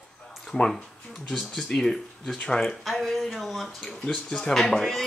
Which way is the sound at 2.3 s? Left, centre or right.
Left.